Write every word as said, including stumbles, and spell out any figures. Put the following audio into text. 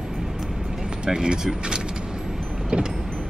Thank you, you too.